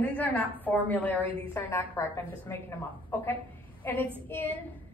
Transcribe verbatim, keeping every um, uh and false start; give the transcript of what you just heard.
These are not formulary, these are not correct, I'm just making them up, okay? And it's in.